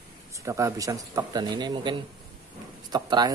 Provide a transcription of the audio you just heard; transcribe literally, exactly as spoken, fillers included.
Sudah kehabisan stok dan ini mungkin stok terakhir.